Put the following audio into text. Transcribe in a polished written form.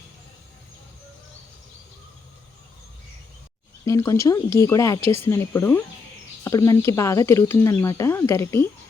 నేను కొంచెం గీ కూడా యాడ్ చేస్తున్నాను ఇప్పుడు. అప్పుడు మనకి బాగా తిరుగుతుందన్నమాట గరిటి.